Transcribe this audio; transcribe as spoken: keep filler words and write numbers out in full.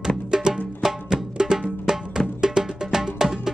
(no speech)